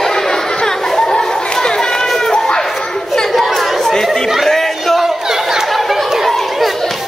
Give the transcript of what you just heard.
Se ti prendo!